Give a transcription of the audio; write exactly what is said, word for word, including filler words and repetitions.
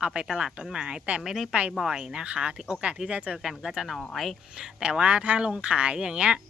เอาไปตลาดต้นไม้แต่ไม่ได้ไปบ่อยนะคะที่โอกาสที่จะเจอกันก็จะน้อย แต่ว่าถ้าลงขายอย่างเงี้ย